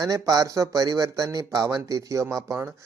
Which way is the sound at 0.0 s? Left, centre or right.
Right.